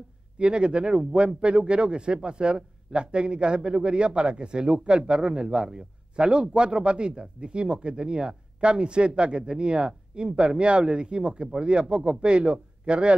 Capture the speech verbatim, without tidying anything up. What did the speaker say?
Tiene que tener un buen peluquero que sepa hacer las técnicas de peluquería para que se luzca el perro en el barrio. Salud Cuatro Patitas. Dijimos que tenía camiseta, que tenía impermeable, dijimos que perdía poco pelo, que realmente